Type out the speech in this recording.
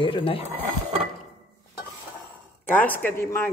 Né? Casca de mangueira.